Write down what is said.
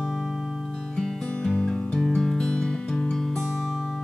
(no speech)